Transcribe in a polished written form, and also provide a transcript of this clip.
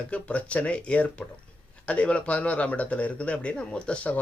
பிரச்சனை ஏற்படும். அதே போல் 11ஆம் இடத்துல இருக்குது அப்படின்னா மூத்த